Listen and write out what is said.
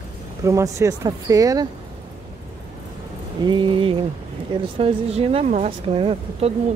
Para uma sexta-feira. E eles estão exigindo a máscara, né? Todo mundo.